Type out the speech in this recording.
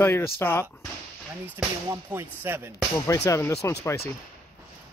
Failure to stop. That needs to be in 1.7. 1.7. This one's spicy.